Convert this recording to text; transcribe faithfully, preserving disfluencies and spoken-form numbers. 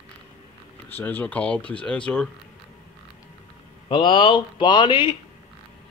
Please answer, call, please answer. Hello? Bonnie?